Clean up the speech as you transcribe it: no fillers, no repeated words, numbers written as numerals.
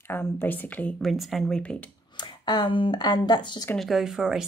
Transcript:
Basically rinse and repeat. And that's just going to go for a